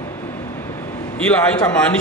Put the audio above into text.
Ila haitamaanisha.